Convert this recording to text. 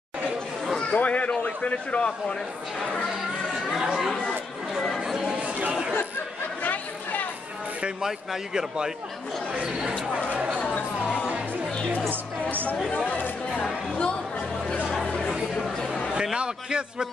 Go ahead, Ole, finish it off on him. Okay, Mike, now you get a bite. Okay, now a kiss with